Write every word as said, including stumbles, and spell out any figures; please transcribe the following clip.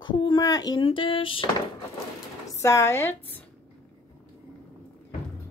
Kurkuma, indisch, Salz.